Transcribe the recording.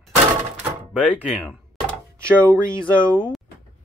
Bacon. Chorizo.